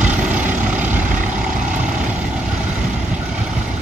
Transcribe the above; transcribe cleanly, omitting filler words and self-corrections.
(no speech)